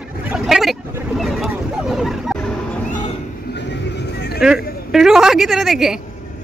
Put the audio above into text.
रोहा की तरह देखे।